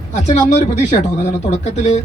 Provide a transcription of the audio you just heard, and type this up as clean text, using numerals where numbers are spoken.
അച്ഛൻ അന്നൊരു പ്രതീക്ഷ കേട്ടോ. അതാണ് തുടക്കത്തിൽ.